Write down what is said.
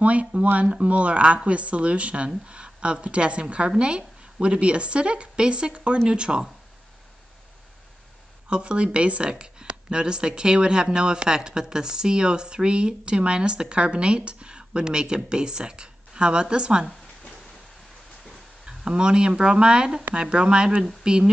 0.1 molar aqueous solution of potassium carbonate. Would it be acidic, basic, or neutral? Hopefully basic. Notice that K would have no effect, but the CO3 2 minus, the carbonate, would make it basic. How about this one? Ammonium bromide. My bromide would be